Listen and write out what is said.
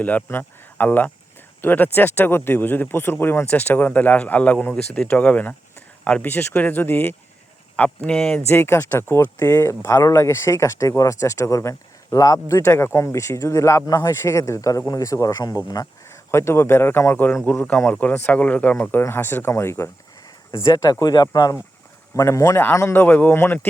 আপনার আল্লাহ। তো এটা চেষ্টা করতে হইব, যদি প্রচুর পরিমাণ চেষ্টা করেন তাহলে আল্লাহ কোনো কিছুতেই ঠকাবে না। আর বিশেষ করে যদি আপনি যেই কাজটা করতে ভালো লাগে সেই কাজটাই করার চেষ্টা করবেন। লাভ 2 টাকা কম বেশি, যদি লাভ না হয় সেক্ষেত্রে তো আর কোনো কিছু করা সম্ভব না। হয়তো বা ভেড়ার কামার করেন, গরুর কামার করেন, ছাগলের কামার করেন, হাঁসের কামারই করেন, যেটা কইরে আপনার মানে মনে আনন্দ পাইব, মনে।